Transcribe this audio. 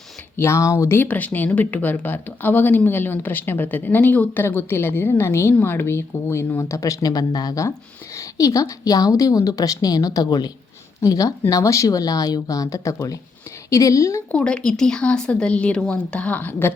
ಯಾವುದೇ ಪ್ರಶ್ನೆಯನ್ನು ಬಿಟ್ಟು ಬರಬಾರ್ದು. ಆವಾಗ ನಿಮಗಲ್ಲಿ ಒಂದು ಪ್ರಶ್ನೆ ಬರ್ತದೆ, ನನಗೆ ಉತ್ತರ ಗೊತ್ತಿಲ್ಲದಿದ್ದರೆ ನಾನೇನು ಮಾಡಬೇಕು ಎನ್ನುವಂಥ ಪ್ರಶ್ನೆ ಬಂದಾಗ, ಈಗ ಯಾವುದೇ ಒಂದು ಪ್ರಶ್ನೆಯನ್ನು ತಗೊಳ್ಳಿ. ಈಗ ನವಶಿಲಾಯುಗ ಅಂತ ತಗೊಳ್ಳಿ. ಇದೆಲ್ಲ ಕೂಡ ಇತಿಹಾಸದಲ್ಲಿರುವಂತಹ.